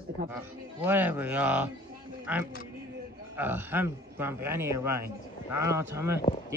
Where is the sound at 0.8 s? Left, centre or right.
Centre.